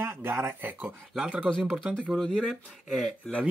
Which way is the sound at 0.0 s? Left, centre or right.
Right.